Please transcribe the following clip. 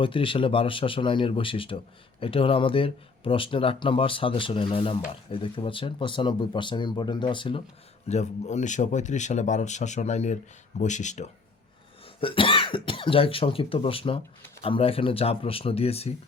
35 সালে ভারত শাসন আইনের বৈশিষ্ট্য। এটা হলো আমাদের প্রশ্নের 8 নম্বর, সাজেশনের 9 নম্বর। এই দেখতে পাচ্ছেন 95% ইম্পর্টেন্ট দেওয়া ছিল যে 1935 সালে ভারত শাসন আইনের বৈশিষ্ট্য। যাই হোক, সংক্ষিপ্ত প্রশ্ন, আমরা এখানে যা প্রশ্ন দিয়েছি।